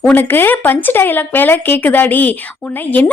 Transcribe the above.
உனக்கு punch dialogue வேலை கேக்குதாடி, உன்னை என்ன